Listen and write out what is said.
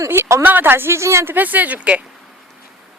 엄마가 다시 희진이한테 패스해줄게.